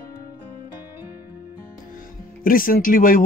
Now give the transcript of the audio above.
Recently I